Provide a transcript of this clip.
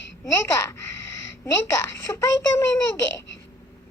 내가 스파이더맨에게.